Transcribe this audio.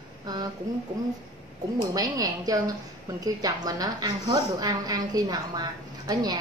Cũng mười mấy ngàn trơn. Mình kêu chồng mình á ăn hết đồ ăn, ăn khi nào mà ở nhà.